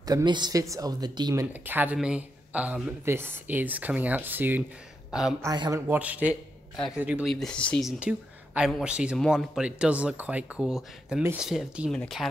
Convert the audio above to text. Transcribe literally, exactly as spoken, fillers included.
The Misfits of the Demon Academy. Um, this is coming out soon. Um, I haven't watched it because uh, I do believe this is season two. I haven't watched season one, but it does look quite cool. The Misfit of Demon Academy.